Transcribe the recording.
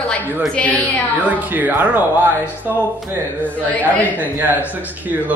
Like, you look cute. You look cute. I don't know why. It's just the whole fit. Like everything. Yeah, it just looks cute.